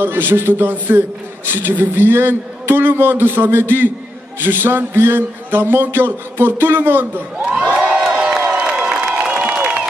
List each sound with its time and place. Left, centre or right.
0.0 s a man's voice: right
7.3 s crowd: right
9.2 s a sound: right